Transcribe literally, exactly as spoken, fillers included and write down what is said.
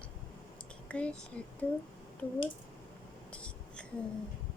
Okay guys, satu, dua, tiga.